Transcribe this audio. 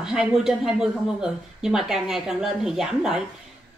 20/20 không mọi người, nhưng mà càng ngày càng lên thì giảm lại.